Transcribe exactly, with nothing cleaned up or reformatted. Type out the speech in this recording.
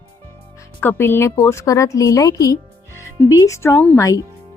कपिलने post करत लिहिलंय की, "बी स्ट्रॉंग माई.